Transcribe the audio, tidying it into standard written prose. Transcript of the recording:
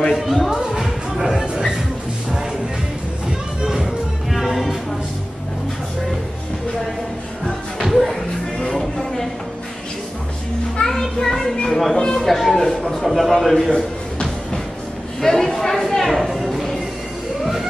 Wait. Comme si tu cachais, comme t'as peur de lui, là. Billy, stand there.